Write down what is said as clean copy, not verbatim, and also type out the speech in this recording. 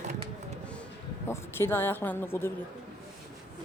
Bak kedi ayaklarını kuduruyor.